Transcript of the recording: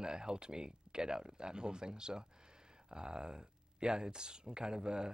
Helped me get out of that whole thing. So, yeah, it's kind of a